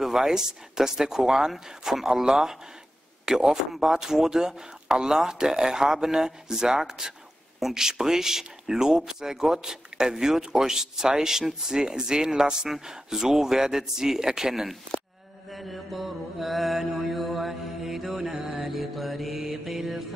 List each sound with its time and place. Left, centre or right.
0.0 s speech: centre
15.5 s mantra: centre